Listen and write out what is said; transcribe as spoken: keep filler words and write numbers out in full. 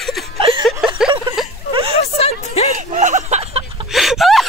Sa tête.